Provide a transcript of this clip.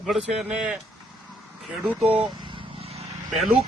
ઉઘડશે અને ખેડૂતો પહેલું.